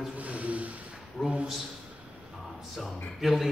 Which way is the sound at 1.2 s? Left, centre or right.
Centre.